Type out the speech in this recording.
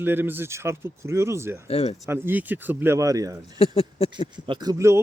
Ellerimizi çarpık kuruyoruz ya. Evet. Hani iyi ki kıble var yani. Ha, kıble.